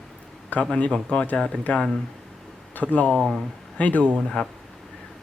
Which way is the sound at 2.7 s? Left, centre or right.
Left.